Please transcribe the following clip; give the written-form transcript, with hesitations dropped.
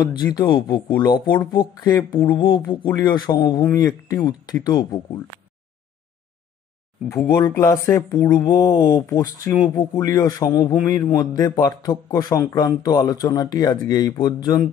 নিমজ্জিত উপকূল। অপরপক্ষে পূর্ব উপকূলীয় সমভূমি একটি উত্থিত উপকূল। ভূগোল ক্লাসে পূর্ব ও পশ্চিম উপকূলীয় সমভূমির মধ্যে পার্থক্য সংক্রান্ত আলোচনাটি আজকে এই পর্যন্ত।